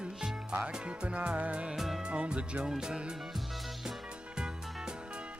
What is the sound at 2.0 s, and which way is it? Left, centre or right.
Music, right.